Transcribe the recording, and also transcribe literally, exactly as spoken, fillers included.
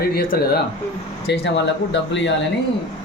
చేస్తారు కదా, చేసిన వాళ్ళకు డబ్బులు ఇవ్వాలని.